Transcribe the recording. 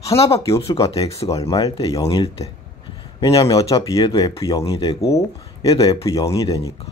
하나밖에 없을 것 같아. X가 얼마일 때? 0일 때. 왜냐하면 어차피 얘도 F0이 되고 얘도 F0이 되니까.